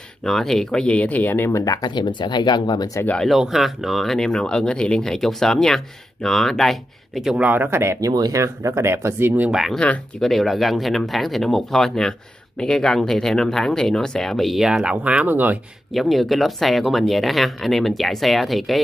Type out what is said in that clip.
Nó thì có gì thì anh em mình đặt thì mình sẽ thay gân và mình sẽ gửi luôn ha. Nó anh em nào ưng thì liên hệ chốt sớm nha. Nó đây, nói chung lo rất là đẹp nha mọi người ha, rất là đẹp và zin nguyên bản ha. Chỉ có điều là gân theo năm tháng thì nó mục thôi nè. Mấy cái gân thì theo năm tháng thì nó sẽ bị lão hóa mọi người, giống như cái lốp xe của mình vậy đó ha. Anh em mình chạy xe thì cái.